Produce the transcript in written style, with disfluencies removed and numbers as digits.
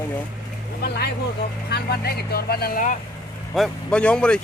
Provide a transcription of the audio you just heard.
หยอง มันหลายโพดก็ผ่านวัดได้ก็จอดวัดนั่นละ เฮ้ยบ่หยองบ่ได้